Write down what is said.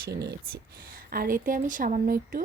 নিয়েছি। আর এতে আমি সামান্য একটু